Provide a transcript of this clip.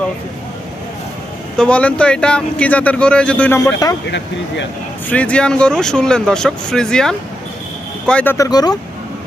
তো বলেন তো এটা কি জাতের গরু? এই যে 2 নম্বরটা। এটা ফ্রিজিয়ান। ফ্রিজিয়ান গরু, শুনলেন দর্শক, ফ্রিজিয়ান। কয় দাঁতের গরু?